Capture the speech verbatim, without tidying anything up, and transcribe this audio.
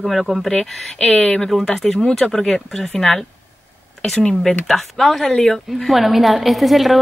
Que me lo compré, eh, me preguntasteis mucho porque pues al final es un inventazo. Vamos al lío. Bueno, mirad, este es el robot.